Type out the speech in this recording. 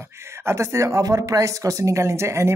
अब त्यस्तै offer price कसरी निकालिन्छ?